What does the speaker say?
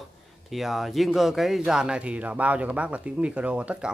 Thì riêng cơ cái dàn này thì là bao cho các bác là tiếng micro và tất cả.